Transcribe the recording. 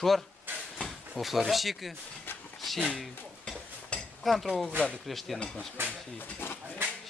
Ușor, o floricică și ca într-o gradă creștină, cum spun, și.